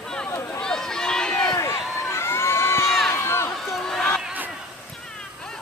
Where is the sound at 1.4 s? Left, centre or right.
Left.